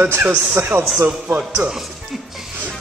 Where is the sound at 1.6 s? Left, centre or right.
Right.